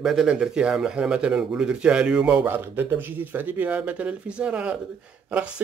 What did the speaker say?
مثلا درتيها، حنا مثلا نقولوا درتيها اليوم وبعد غدا انت مشيتي دفعتي بها مثلا الفيزا، راه خصك.